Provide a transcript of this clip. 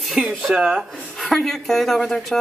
Fuchsia. Are you okay over there, Chuck?